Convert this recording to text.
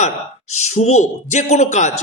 শুভ যে কোনো কাজ।